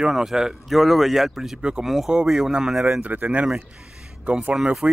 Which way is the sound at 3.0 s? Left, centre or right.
Right.